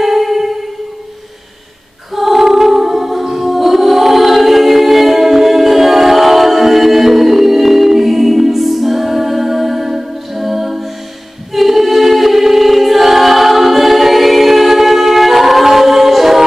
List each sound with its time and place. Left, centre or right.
0.0 s music: centre
2.1 s music: centre
3.3 s choir: centre
10.3 s a capella: centre
11.5 s choir: centre
15.6 s music: centre